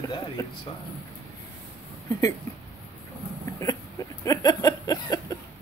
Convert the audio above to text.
Daddy, it's fine.